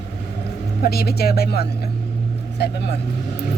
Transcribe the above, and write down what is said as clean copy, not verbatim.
พอดีไปเจอใบหม่อนนะ ใส่ใบหม่อน